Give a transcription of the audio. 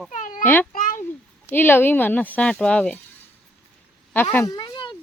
હે ઈ લવ ઈમાં ન સાંટવા આવે આખા.